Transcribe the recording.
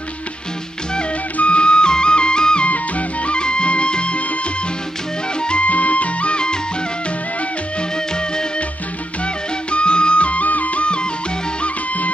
(no speech)